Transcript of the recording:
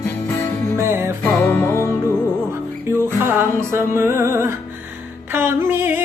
แม่เฝ้ามองดูอยู่ข้างเสมอ ถ้ามี